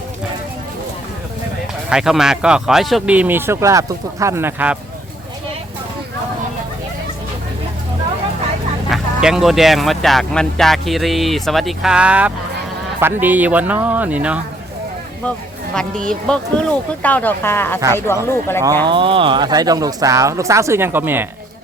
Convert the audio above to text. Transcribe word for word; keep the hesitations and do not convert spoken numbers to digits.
ใครเข้ามาก็ขอให้โชคดีมีโชคลาภทุก ๆ ท่านนะครับ อ่ะแก๊งโบแดงมาจากมันจาคีรี สวัสดีครับ ฝันดีวันน้อนี่เนาะ บ่ฝันดีบ่คือลูกคือเต้าดอกค่ะ อาศัยดวงลูกอะไร อ๋อ จ้ะ อาศัยดวงลูกสาว ลูกสาวซื้อหยังก็แม่